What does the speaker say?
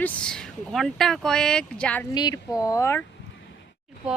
ঘন্টা কয়েক জার্নির পর।